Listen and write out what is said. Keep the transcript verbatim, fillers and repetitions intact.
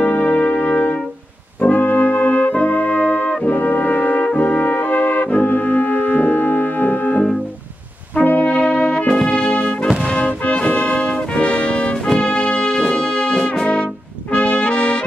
(no speech)